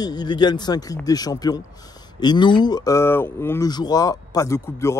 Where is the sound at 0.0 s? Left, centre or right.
Centre.